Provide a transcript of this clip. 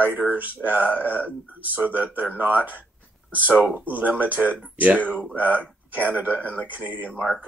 Writers, so that they're not so limited to Canada and the Canadian market.